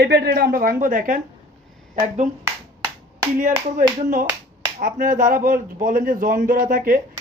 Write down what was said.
এই ব্যাটারিটা আমরা ভাঙবো, দেখেন একদম ক্লিয়ার করবো। এই জন্য আপনারা যারা বলেন যে জং ধরা থাকে,